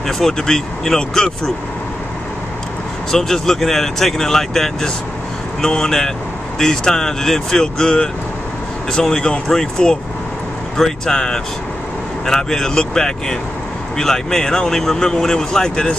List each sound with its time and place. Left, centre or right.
0.0 s speech: centre
3.1 s speech: centre